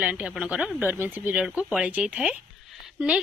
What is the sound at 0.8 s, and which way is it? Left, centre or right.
Speech, right.